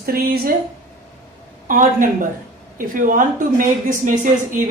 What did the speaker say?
3 is a odd number. If you want to make this message even,